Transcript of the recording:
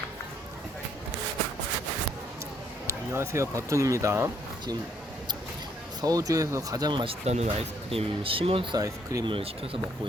안녕하세요, 버퉁입니다. 지금 서호주에서 가장 맛있다는 아이스크림 시몬스 아이스크림을 시켜서 먹고.